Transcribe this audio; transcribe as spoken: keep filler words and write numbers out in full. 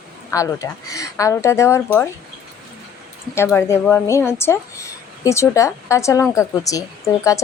আলুটা। আলুটা দেওয়ার পর এবার দেবো আমি হচ্ছে কিছুটা কাঁচা লঙ্কা কুচি। তো কাঁচা।